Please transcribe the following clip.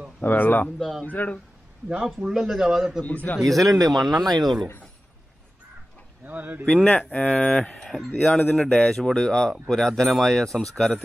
വെള്ളം ഡീസലുണ്ട്, മണ്ണെണ്ണ അതിനുള്ളൂ. പിന്നെ ഇതാണ് ഇതിന്റെ ഡാഷ്ബോർഡ്. ആ പുരാതനമായ സംസ്കാരത്തിൽ.